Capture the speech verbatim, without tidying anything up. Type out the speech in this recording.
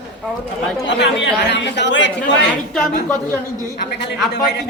আরেকটা আমি কথা জানিয়ে দিই, আপা।